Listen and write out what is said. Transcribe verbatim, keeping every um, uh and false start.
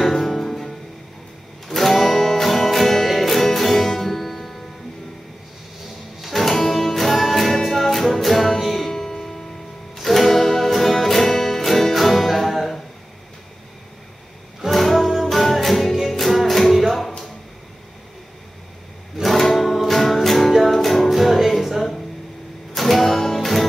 รอ เอง ฉันแพ้เธอคนอย่างอี เธอเองมันเอาแต่ เพ้อไม่กินไม่ดอก นอนอยากมองเธอเองสัก ครั้ง